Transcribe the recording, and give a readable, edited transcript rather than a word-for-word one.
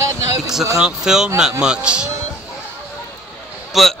because I can't film that much. But